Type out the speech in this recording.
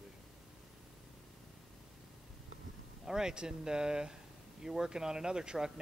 All right, and you're working on another truck